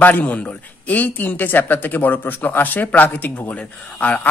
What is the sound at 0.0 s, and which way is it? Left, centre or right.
A man's voice, left.